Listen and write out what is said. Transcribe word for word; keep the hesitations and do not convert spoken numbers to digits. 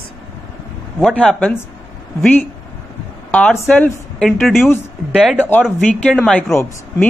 What happens? We ourselves introduce dead or weakened microbes.